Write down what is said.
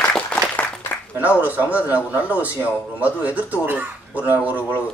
ஏன்னா ஒரு சமுதாயத்தில் ஒரு நல்ல விஷயம், ஒரு மதுவை எதிர்த்து ஒரு ஒரு ஒரு.